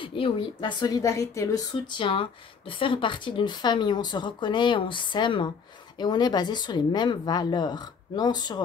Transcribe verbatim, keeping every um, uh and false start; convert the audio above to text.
Et oui, la solidarité, le soutien, de faire partie d'une famille, on se reconnaît, on s'aime et on est basé sur les mêmes valeurs, non sur